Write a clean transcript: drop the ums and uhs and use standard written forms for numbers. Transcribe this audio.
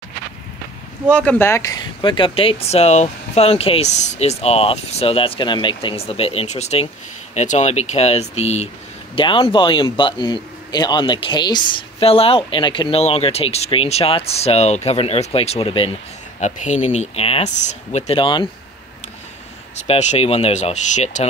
Welcome back. Quick update. So, phone case is off, so that's going to make things a little bit interesting. And it's only because the down volume button on the case fell out, and I could no longer take screenshots, so covering earthquakes would have been a pain in the ass with it on. Especially when there's a shit ton